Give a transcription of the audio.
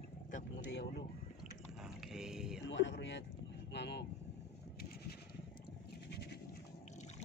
Tak mo diya ulo. Okay. Kumuha na karon niya ngango.